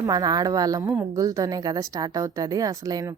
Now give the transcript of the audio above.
మన ఆడవాళ్ళము ముగ్గులతోనే కదా స్టార్ట్ అవుతుంది అసలైన.